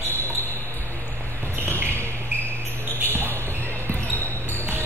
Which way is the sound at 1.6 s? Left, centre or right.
Right.